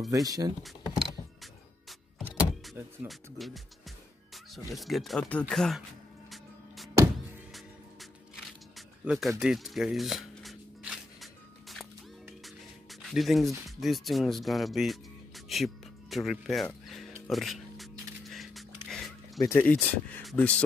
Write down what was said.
Renovation. That's not good. So let's get out the car. Look at it, guys. Do you think this thing is gonna be cheap to repair, or better it be so?